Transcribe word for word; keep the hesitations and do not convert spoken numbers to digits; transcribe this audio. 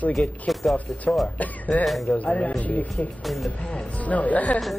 Get kicked off the tour. There goes the main I didn't actually get kicked in the pants. No, it